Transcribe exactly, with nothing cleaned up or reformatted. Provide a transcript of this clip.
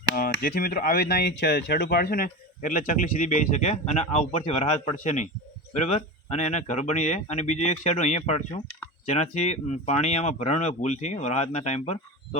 જેથી મિત્રો આવી રીતના અહીં છેડું પાડશું ને એટલે ચકલી સીધી બેસી શકે અને આ ઉપરથી વરસાદ પડશે નહીં, બરાબર? અને એને ઘર બની જાય. અને બીજું એક શેડું અહીંયા પાડશું, જેનાથી પાણી આમાં ભરાણું હોય ભૂલથી વરસાદના ટાઈમ પર તો.